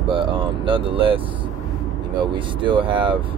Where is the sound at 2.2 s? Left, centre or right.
Centre.